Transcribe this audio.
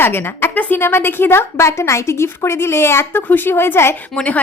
লাগে না, একটা সিনেমা দেখিয়ে দাও বা একটা নাইটি গিফট করে দিলে এত খুশি হয়ে যায় মনে হয়।